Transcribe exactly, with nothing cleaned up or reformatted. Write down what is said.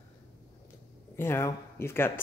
You know, you've got